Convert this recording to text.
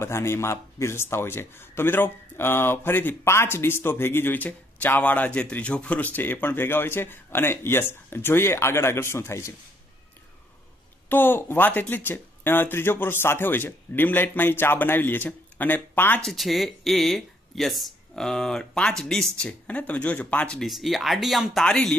બધાને એમાં પીરસતા હોય છે. તો મિત્રો, ફરીથી 5 ડીશ તો ભેગી જ હોય છે. ચાવાળા જે ત્રીજો પુરુષ છે એ પણ ભેગા હોય છે. અને યસ, જોઈએ આગળ આગળ શું થાય છે. તો વાત એટલી જ છે, ત્રીજો પુરુષ સાથે હોય છે, ડીમ લાઇટમાં એ ચા બનાવી લે છે અને 5 છે એ, યસ, 5 ડીશ છે અને તમે જોયો છો 5 ડીશ એ આડી આમ તારી લે.